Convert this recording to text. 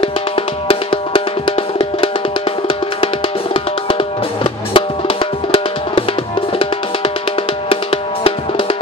(no speech)